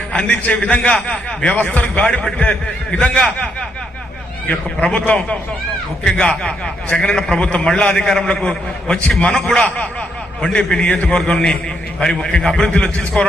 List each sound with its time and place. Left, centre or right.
0.1 s a man's voice: left
2.0 s a man's voice: centre
2.4 s a man's voice: left
4.8 s a man's voice: left